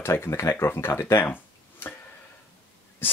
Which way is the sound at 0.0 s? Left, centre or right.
Left.